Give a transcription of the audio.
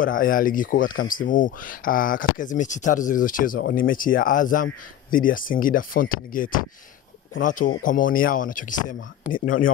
Ya ligi kuu katika msimu huu, katika hizi mechi tatu zilizochezwa ni mechi ya Azam dhidi ya Singida Fountain Gate. Kuna watu kwa maoni yao wanachokisema ni.